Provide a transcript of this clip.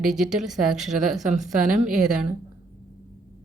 Digital സാക്ഷരത സംസ്ഥാനം ഏതാണ്?